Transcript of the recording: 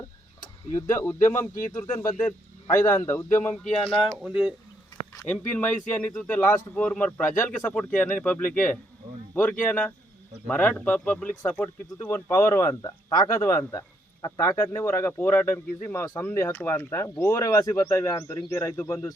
उद्यमम कीतुरतेन birthday फायदा आंता। उद्यमम कियाना, उंदी एमपीन मैसियाना इत्तुते लास्ट बोर मर प्रजलके support Kiana, पब्लिके। Bore Kiana? Marathi public support कीतुते वोन पावर वांता, ताकत वांता। आ ताकतने वोर अगा पोराटम कीसी मा समदी हक वांता। बोरे वासी बताई वेहंतोर, इंके रैतु बंधु।